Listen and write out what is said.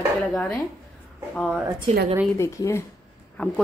के लगा रहे हैं और अच्छी लग रही है। देखिए हमको।